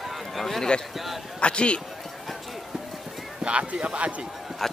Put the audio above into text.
Nah, sini guys. Aci. Nggak Aci apa Aci?